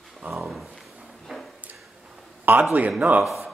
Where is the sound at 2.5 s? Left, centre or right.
Right.